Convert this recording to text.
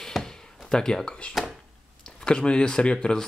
Tak jakoś. W każdym razie seria, która